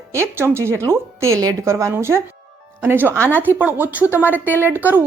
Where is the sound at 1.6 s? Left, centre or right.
Right.